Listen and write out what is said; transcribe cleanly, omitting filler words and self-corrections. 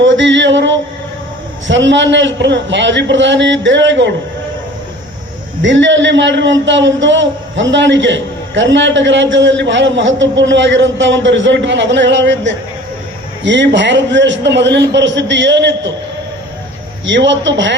ಮೋದಿಜಿಯವರು, ಸನ್ಮಾನ್ಯ ಮಾಜಿ ಪ್ರಧಾನಿ ದೇವೇಗೌಡರು ದಿಲ್ಲಿಯಲ್ಲಿ ಮಾಡಿರುವಂಥ ಒಂದು ಹೊಂದಾಣಿಕೆ ಕರ್ನಾಟಕ ರಾಜ್ಯದಲ್ಲಿ ಬಹಳ ಮಹತ್ವಪೂರ್ಣವಾಗಿರುವಂಥ ಒಂದು ರಿಸಲ್ಟ್. ನಾನು ಅದನ್ನು ಹೇಳವಿದ್ದೆ. ಈ ಭಾರತ ದೇಶದ ಮೊದಲಿನ ಪರಿಸ್ಥಿತಿ ಏನಿತ್ತು, ಇವತ್ತು.